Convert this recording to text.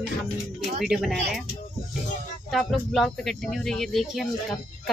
हम ये वीडियो बना रहे हैं। तो आप लोग ब्लॉग पे कंटिन्यू रहिए, देखिए हम कब।